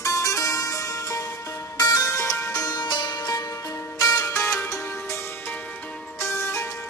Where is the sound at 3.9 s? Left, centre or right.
Left.